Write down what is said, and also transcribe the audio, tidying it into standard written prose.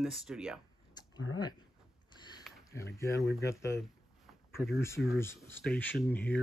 This studio. All right. And again, we've got the producer's station here.